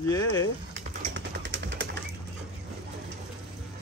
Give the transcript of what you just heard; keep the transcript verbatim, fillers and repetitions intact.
Yeah.